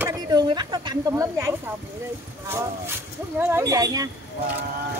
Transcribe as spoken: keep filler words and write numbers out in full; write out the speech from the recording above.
Tao đi đường mày bắt tao cầm tùm lum vậy. Xong vậy đi. Ờ. Nhớ đấy. Về nha.